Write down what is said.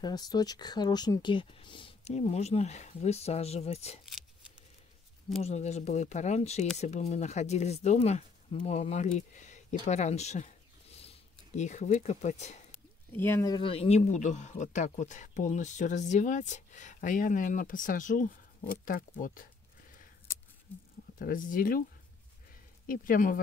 Росточки хорошенькие. И можно высаживать. Можно даже было и пораньше, если бы мы находились дома, могли и пораньше их выкопать. Я, наверное, не буду вот так вот полностью раздевать, а я, наверное, посажу вот так вот. Вот разделю и прямо в